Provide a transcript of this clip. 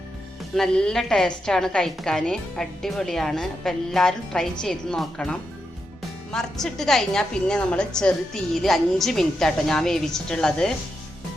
നല്ല ടേസ്റ്റാണ് കഴിക്കാൻ, അടിപൊളിയാണ്. അപ്പം എല്ലാവരും ട്രൈ ചെയ്ത് നോക്കണം. മറിച്ചിട്ട് കഴിഞ്ഞാൽ പിന്നെ നമ്മൾ ചെറു തീയിൽ 5 മിനിറ്റാട്ടോ ഞാൻ വേവിച്ചിട്ടുള്ളത്.